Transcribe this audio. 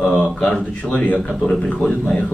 Каждый человек, который приходит на Эхо.